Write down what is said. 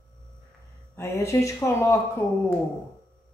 Aí a gente coloca o.